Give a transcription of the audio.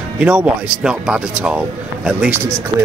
You know what? It's not bad at all. At least it's clear.